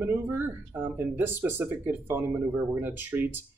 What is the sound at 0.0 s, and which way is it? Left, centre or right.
Speech, right.